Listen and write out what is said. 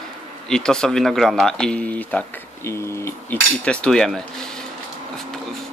I to są winogrona i tak, i testujemy.